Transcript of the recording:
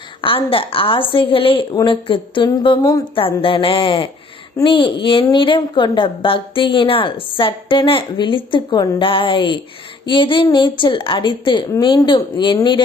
அந்த ஆசைகளே உனக்கு துன்பமும் தந்தன. நீ என்னிடம் கொண்ட பக்தியினால் சட்டென விழித்து கொண்டாய். எதிர் நீச்சல் அடித்து மீண்டும் என்னிடம்.